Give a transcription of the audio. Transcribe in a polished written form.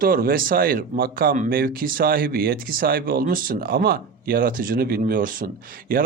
Vesaire makam, mevki sahibi, yetki sahibi olmuşsun ama yaratıcını bilmiyorsun.